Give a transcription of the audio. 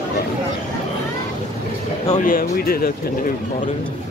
Oh yeah, we did attend Harry Potter.